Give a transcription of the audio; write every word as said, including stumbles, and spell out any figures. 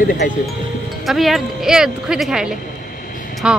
देखाइछु। अब यार, ए खोइ देखाइले।